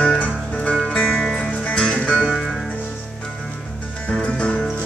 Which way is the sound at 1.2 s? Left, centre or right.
Centre.